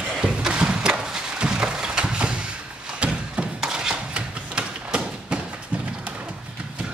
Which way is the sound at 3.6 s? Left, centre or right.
Centre.